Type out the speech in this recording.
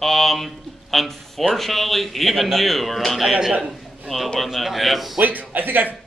Unfortunately, even you are unable on that. Yep. Wait, I think I've.